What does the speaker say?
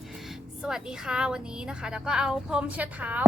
สวัสดีค่ะวันนี้นะคะแล้วก็เอาพรมเช็ดเท้า